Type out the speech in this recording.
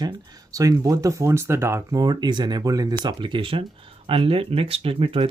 So in both the phones, the dark mode is enabled in this application. And next, let me try.